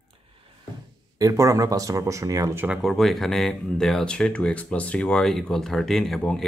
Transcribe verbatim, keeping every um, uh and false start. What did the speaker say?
এরপর আমরা পাঁচ নম্বর প্রশ্ন নিয়ে আলোচনা করব। এখানে দেওয়া আছে two x plus three y equal thirteen এবং।